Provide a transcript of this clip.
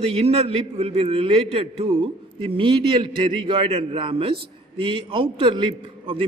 The inner lip will be related to the medial pterygoid and ramus. The outer lip of the